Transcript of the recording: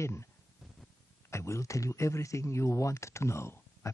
I will tell you everything you want to know. I